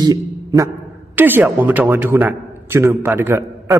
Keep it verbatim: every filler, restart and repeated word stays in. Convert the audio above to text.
一。那这些我们掌握之后呢，就能把这个二。